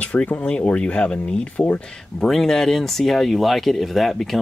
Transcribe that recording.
Frequently or you have a need for. Bring that in, see how you like it. If that becomes